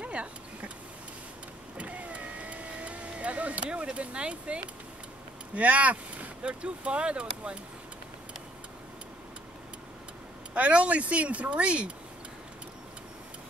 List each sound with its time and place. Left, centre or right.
0.0 s vehicle: right
1.8 s vehicle: right
5.5 s speech: right
10.5 s speech: right